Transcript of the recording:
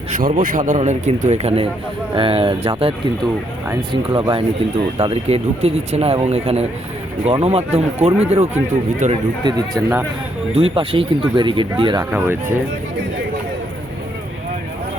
সর্বসাধারণের কিন্তু এখানে যাতায়াত কিন্তু আইন শৃঙ্খলা বাহিনী কিন্তু তাদেরকে ঢুকতে দিচ্ছে না এবং এখানে গণমাধ্যম কর্মীদেরও কিন্তু ভিতরে ঢুকতে দিচ্ছেন না। দুই পাশেই কিন্তু ব্যারিকেড দিয়ে রাখা হয়েছে।